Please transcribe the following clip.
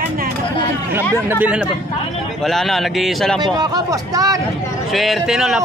Nabila na ba? Wala na, nag-iisa lang po. Boss Dan! Swerte no.